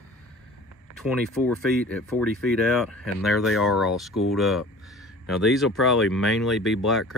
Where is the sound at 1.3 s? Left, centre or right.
Centre.